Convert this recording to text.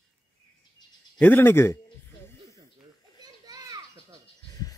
எதில் நிற்குது?